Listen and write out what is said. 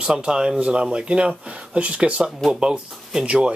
Sometimes, and I'm like, you know, let's just get something we'll both enjoy.